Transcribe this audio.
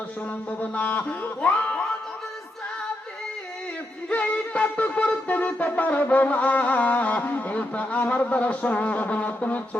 সম্ভব না। ও নবীর সাহাবী, এইটা তো করতে দিতে পারবো না, এইটা আমার দ্বারা সম্ভব না। তুমি।